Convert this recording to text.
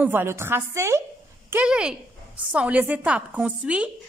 On va le tracer. Quelles sont les étapes qu'on suit?